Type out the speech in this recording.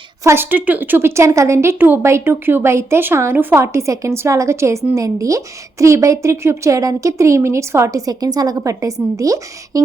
First చూపించాను కదండి, 2x2 cube అయితే షాను 40 సెకండ్స్లో అలాగ చేసిందండి. 3x3 cube చేయడానికి 3 minutes 40 seconds అలాగ పట్టేసింది.